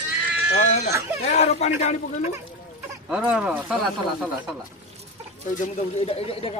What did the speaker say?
ହେଲା, ଏ ଆର ପାଣିଟା ଆଣି ପକେଇଲୁ। ର ର, ସଲା ସଲା ସଲା ସଲା। ଏଇଟା ମୁଁ ଦଉଛି, ଏଇଟା।